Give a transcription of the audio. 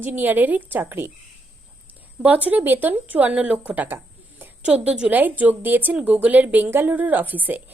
ইঞ্জিনিয়ারের চাকরি। বছরে বেতন 54 লক্ষ টাকা। 14 জুলাই যোগ দিয়েছেন গুগলের বেঙ্গালুরুর অফিসে।